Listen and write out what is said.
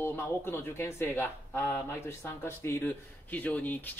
多くの受験生が毎年参加している非常に貴